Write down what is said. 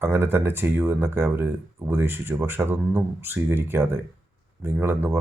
അങ്ങനെ തന്നെ ചെയ്യൂ എന്നൊക്കെ അവർ ഉപദേശിച്ചു. പക്ഷെ അതൊന്നും സ്വീകരിക്കാതെ നിങ്ങളെന്ന്.